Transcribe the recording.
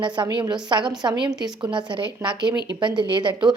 సమయంలో సగం సమయం తీసుకున్నా సరే నాకేమీ ఇబ్బంది లేదంటూ.